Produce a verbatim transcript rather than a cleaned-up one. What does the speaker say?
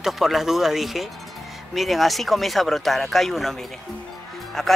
Por las dudas dije. Miren, así comienza a brotar. Acá hay uno, miren. Acá.